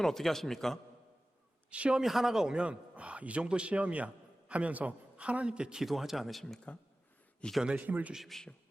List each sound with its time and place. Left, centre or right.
0.0 s a man's voice: centre
1.7 s a man's voice: right
2.0 s a man's voice: centre
5.8 s speech: centre
7.4 s a man's voice: centre
7.8 s a man's voice: right
8.3 s a man's voice: centre